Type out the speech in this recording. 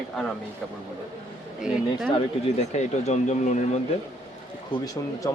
আরাম এই কাপড়গুলো। নেক্সট আরেকটু যদি দেখাই, এটা জমজম লোনের মধ্যে খুবই সুন্দর।